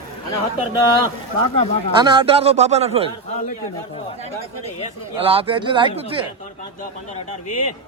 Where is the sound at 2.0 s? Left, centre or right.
Centre.